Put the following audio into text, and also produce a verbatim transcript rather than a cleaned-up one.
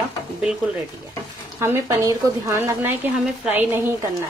बिल्कुल रेडी है। हमें पनीर को ध्यान रखना है कि हमें फ्राई नहीं करना है।